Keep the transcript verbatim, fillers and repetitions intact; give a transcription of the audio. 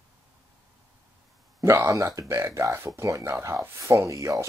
No, I'm not the bad guy for pointing out how phony y'all's